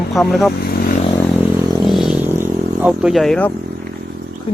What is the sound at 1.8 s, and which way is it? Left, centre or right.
Vehicle, centre.